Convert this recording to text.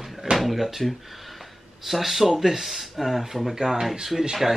I only got two. So I saw this from a guy, Swedish guy.